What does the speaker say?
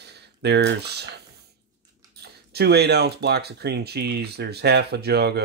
There's 2 8-ounce blocks of cream cheese. There's half a jug